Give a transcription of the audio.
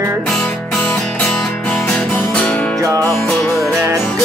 Jar full of that.